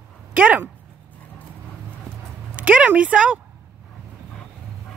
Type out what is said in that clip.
Get him. Get him, Miso.